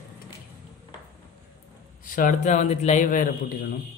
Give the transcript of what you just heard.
So அடுத்ததாக வந்துட்டு live வயரை பூட்டிடணும்.